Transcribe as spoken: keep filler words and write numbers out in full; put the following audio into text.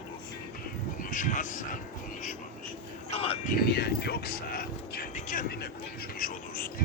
Olursun. Konuşmazsan konuşmamış. Ama dinleyen yoksa kendi kendine konuşmuş olursun.